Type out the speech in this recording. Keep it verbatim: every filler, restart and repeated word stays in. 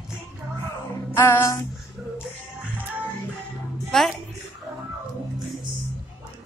Um, what?